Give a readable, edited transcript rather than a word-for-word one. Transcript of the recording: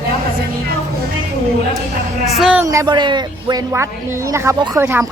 ซึ่งในบริเวณวัดนี้นะครับก็เคยทำ